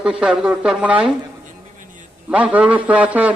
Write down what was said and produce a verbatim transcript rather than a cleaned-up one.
সাহেব চরমনাই। মঞ্চ উপবিষ্ট আছেন।